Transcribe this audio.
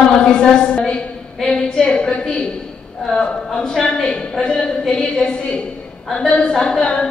Officers అని మేము ఇచ్చే ప్రతి అంశాన్ని ప్రజలకు తెలియజేసి అందరూ సహకారం.